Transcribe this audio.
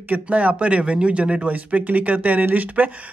कितना यहाँ पर रेवेन्यू जनरेट हुआ। इस पे क्लिक करते हैं एनालिस्ट पे।